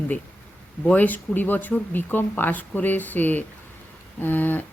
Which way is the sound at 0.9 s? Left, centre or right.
Left.